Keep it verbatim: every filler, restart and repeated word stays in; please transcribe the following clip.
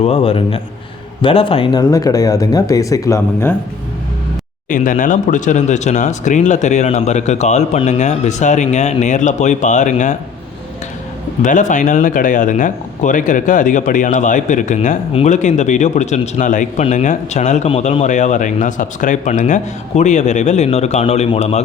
ரூபா வருங்க. விலை ஃபைனல்னு கிடையாதுங்க, பேசிக்கலாமுங்க. இந்த நிலம் பிடிச்சிருந்துச்சுன்னா ஸ்க்ரீனில் தெரிகிற நம்பருக்கு கால் பண்ணுங்கள், விசாரிங்க, நேரில் போய் பாருங்கள். விலை ஃபைனல்னு கிடையாதுங்க, குறைக்கிறதுக்கு அதிகப்படியான வாய்ப்பு இருக்குங்க. உங்களுக்கு இந்த வீடியோ பிடிச்சிருந்துச்சுன்னா லைக் பண்ணுங்கள். சேனலுக்கு முதல் முறையாக வரீங்கன்னா சப்ஸ்கிரைப் பண்ணுங்கள். கூடிய விரைவில் இன்னொரு காணொளி மூலமாக.